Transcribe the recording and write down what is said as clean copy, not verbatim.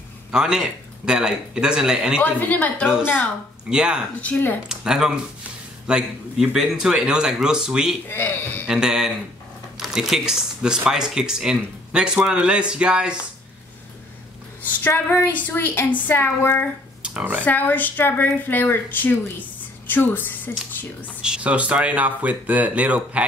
On it that like it doesn't let anything. Oh, I feel it in my throat now. Yeah. The chile. That's what I'm, like you bit into it and it was like real sweet, and then it kicks, the spice kicks in. Next one on the list, you guys. Strawberry sweet and sour. All right. Sour strawberry flavored chewies. Chews. It says chews. So starting off with the little pack.